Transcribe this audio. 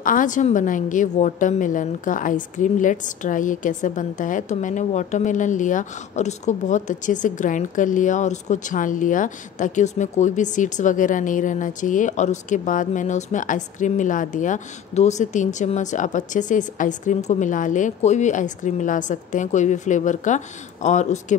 आज हम बनाएंगे वाटरमेलन का ice cream. Let's try ये कैसे बनता है। तो मैंने वाटरमेलन लिया और उसको बहुत अच्छे से ग्राइंड कर लिया और उसको छान लिया ताकि उसमें कोई भी सीड्स वगैरह नहीं रहना चाहिए। और उसके बाद मैंने उसमें आइसक्रीम मिला दिया। 2 से 3 चम्मच आप अच्छे से इस आइसक्रीम को मिला लें, कोई भी आइसक्रीम मिला सकते हैं, कोई भी फ्लेवर का। और उसके